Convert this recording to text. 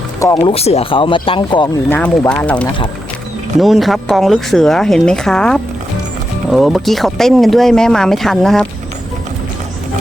กองลูกเสือเขามาตั้งกองอยู่หน้าหมู่บ้านเรานะครับ นู่นครับกองลูกเสือเห็นไหมครับ โอ้เมื่อกี้เขาเต้นกันด้วยแม่มาไม่ทันนะครับ